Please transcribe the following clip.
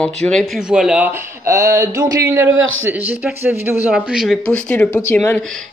Et puis voilà. Donc les Luna Lovers, j'espère que cette vidéo vous aura plu. Je vais poster le Pokémon.